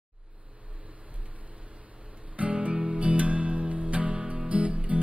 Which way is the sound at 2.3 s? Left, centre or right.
Right.